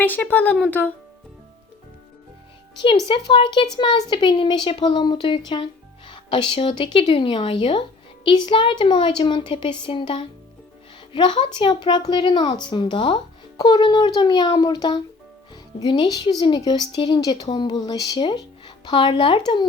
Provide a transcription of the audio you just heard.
Meşe palamudu. Kimse fark etmezdi beni meşe palamuduyken. Aşağıdaki dünyayı izlerdim ağacımın tepesinden. Rahat yaprakların altında korunurdum yağmurdan. Güneş yüzünü gösterince tombullaşır, parlardım.